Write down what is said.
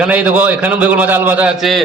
এখানে এই দেখো, এখানেও বেগুন ভাজা আলু ভাজা আছে।